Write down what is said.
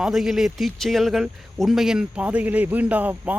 பாதையிலே தீச்செயல்கள், உண்மையின் பாதையிலே வீண்டா.